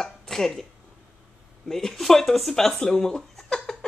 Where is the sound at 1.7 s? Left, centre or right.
Centre.